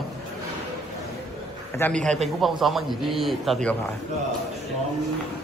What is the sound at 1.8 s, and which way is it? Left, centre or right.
A man's voice, centre.